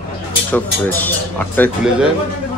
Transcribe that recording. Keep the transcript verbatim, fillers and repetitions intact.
সব ফ্রেশ। আটটায় খুলে যায়।